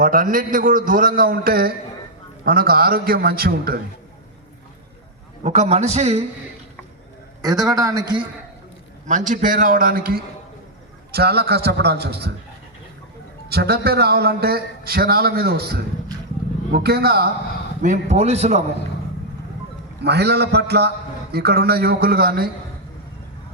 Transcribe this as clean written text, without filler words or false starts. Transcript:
వాటన్నిటిని కూడా దూరంగా ఉంటే మనకు ఆరోగ్యం మంచిగా ఉంటుంది. ఒక మనిషి ఎదగడానికి, మంచి పేరు రావడానికి చాలా కష్టపడాల్సి వస్తుంది. చెడ్డ పేరు రావాలంటే క్షణాల మీద వస్తుంది. ముఖ్యంగా మేము పోలీసులము, మహిళల పట్ల ఇక్కడున్న యువకులు కానీ.